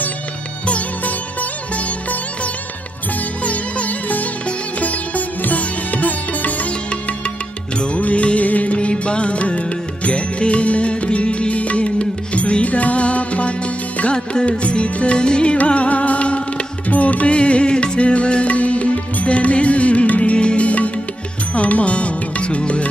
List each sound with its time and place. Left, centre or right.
0.7 s music: left
3.4 s music: left
8.7 s music: left
15.5 s music: left
16.9 s music: left
17.3 s music: left